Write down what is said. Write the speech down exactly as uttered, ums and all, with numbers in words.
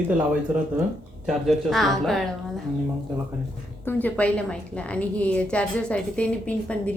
इथं लावायचं राहतं चार्जरच्या स्लॉटला हा कळलं मला. आणि मग त्याला कनेक्ट. तुमचे पहिले माईकला आणि हे चार्जरसाठी त्यांनी पिन पण दिली.